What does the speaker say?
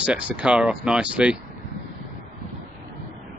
Sets the car off nicely.